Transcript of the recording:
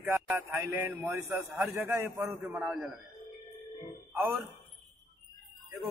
Thailand, Mauritius, हर जगह ये पर्व के मनावल जाला। और एगो।